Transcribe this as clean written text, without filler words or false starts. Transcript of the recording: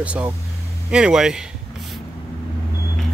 So anyway,